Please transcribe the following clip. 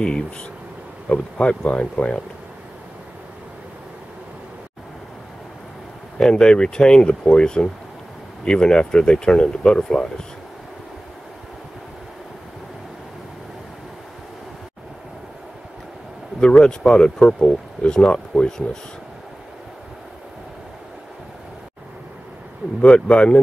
Leaves of the pipevine plant. And they retain the poison even after they turn into butterflies. The red-spotted purple is not poisonous, but by